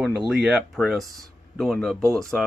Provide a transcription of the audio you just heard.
Doing the Lee Apress, doing the bullet size.